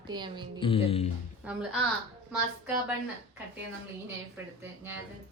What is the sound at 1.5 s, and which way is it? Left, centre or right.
Speech, centre.